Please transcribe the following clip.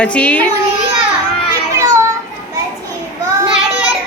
પછી? પીપળો, પછી નાળિયેર.